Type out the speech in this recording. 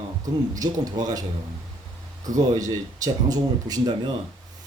그러면 무조건 돌아가셔요. 그거 이제 제 방송을 보신다면.